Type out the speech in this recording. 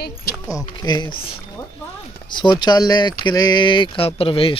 Okay, शौचालय किले का प्रवेश।